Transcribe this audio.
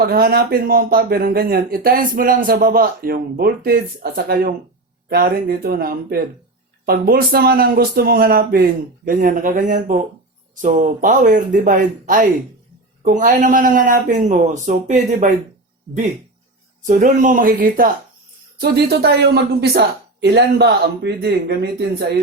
Pag hanapin mo ang power ng ganyan, i-times mo lang sa baba yung voltage at saka yung current dito na ampere. Pag volts naman ang gusto mong hanapin, ganyan, nakaganyan po. So, power divide I. Kung I naman ang hanapin mo, so P divide B. So, doon mo makikita. So, dito tayo mag-umpisa. Ilan ba ang pwedeng gamitin sa